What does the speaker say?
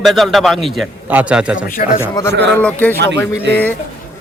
বেজালটা ভাঙি যায়। আচ্ছা আচ্ছা আচ্ছা। সমস্যাটা সমাধান করার লক্ষ্যে সবাই মিলে।